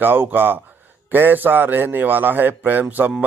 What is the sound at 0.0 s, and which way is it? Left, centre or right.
A man's voice, right.